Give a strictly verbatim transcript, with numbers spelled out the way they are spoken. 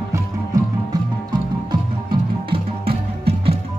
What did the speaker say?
(no speech)